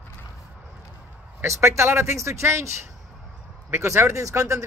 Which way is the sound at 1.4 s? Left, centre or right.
Right.